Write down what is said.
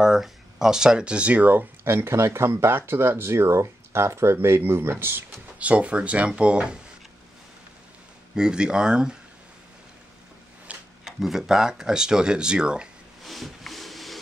I'll set it to 0, and can I come back to that 0 after I've made movements? So for example, move the arm, move it back, I still hit 0.